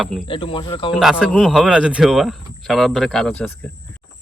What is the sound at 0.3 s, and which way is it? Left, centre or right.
Speech, centre.